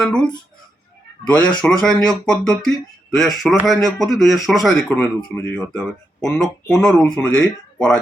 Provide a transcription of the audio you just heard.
Rules, 2016 সালের নিয়োগ পদ্ধতি, 2016 সালের নিয়োগ পদ্ধতি, 2016 সালের রিক্রুটমেন্ট রুলস অনুযায়ী হতে হবে। অন্য কোনো রুলস অনুযায়ী করা।